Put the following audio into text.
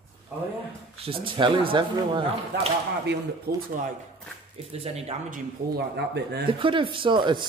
Oh yeah. It's just tellies everywhere. That might be under pool to like, if there's any damage in pool like that bit there. They could have sort of